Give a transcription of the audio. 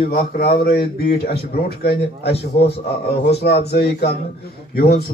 وق راورٲیِتھ بیٖٹھۍ اَسہِ برونٛٹھ کنہِ، اَسہِ حوصلہٕ افزٲیی کرنہٕ۔ یِہُنٛد۔